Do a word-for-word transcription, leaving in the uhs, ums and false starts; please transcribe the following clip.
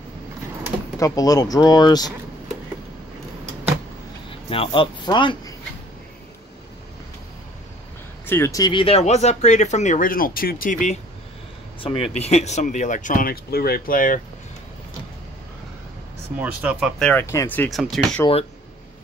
A couple little drawers. Now up front, see your T V there was upgraded from the original tube T V. Some of the some of the electronics, Blu-ray player. Some more stuff up there I can't see because I'm too short.